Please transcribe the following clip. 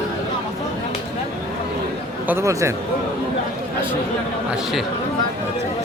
কত বলছেন? 80। আচ্ছা।